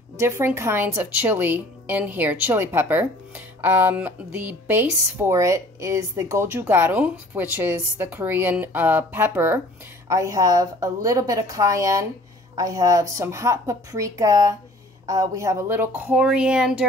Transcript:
Different kinds of chili in here, chili pepper. The base for it is the gochugaru, which is the Korean pepper. I have a little bit of cayenne. I have some hot paprika. We have a little coriander.